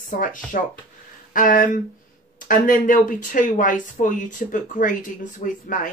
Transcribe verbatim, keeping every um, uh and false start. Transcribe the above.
Site shop. Um, and then there'll be two ways for you to book readings with me.